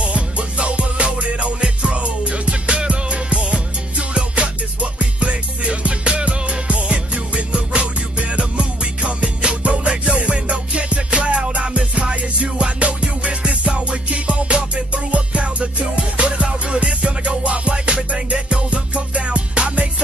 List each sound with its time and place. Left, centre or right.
0.0 s music: right